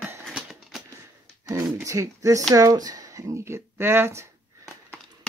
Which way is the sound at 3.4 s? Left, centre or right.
Right.